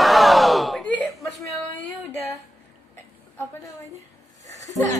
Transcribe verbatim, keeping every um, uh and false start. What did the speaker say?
Ini marshmallow-nya udah, apa namanya?